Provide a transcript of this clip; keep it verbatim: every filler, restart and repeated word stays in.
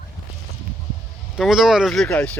Тому давай, развлекайся.